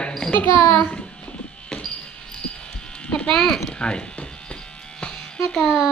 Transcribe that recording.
那个，爸爸，嗨。那个。